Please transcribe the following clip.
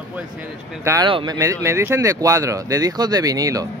Puede ser experto. Claro, me dicen de cuadro, de discos de vinilo.